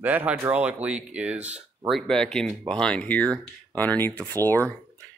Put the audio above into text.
That hydraulic leak is right back in behind here, underneath the floor.